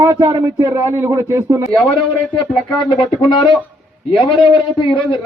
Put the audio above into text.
సమాచారం ఇచ్చే ర్యాలీలు కూడా చేస్తున్నారు. ఎవరెవరైతే ప్లకార్డులు పట్టుకున్నారో, ఎవరెవరైతే ఈ రోజు.